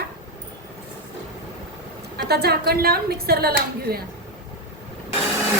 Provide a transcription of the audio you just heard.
आता झाकण लावून मिक्सरला लावून घेऊया.